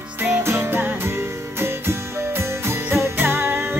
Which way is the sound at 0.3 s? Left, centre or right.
Right.